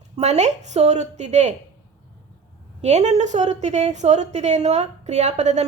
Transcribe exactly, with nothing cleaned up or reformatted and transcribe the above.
ಮನೆ ಸೋರುತ್ತಿದೆ. ಏನನ್ನು ಸೋರುತ್ತಿದೆ? ಸೋರುತ್ತಿದೆ ಎನ್ನುವ ಕ್ರಿಯಾಪದದ.